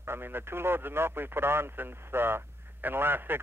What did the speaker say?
I mean, the two loads of milk we put on since in the last 6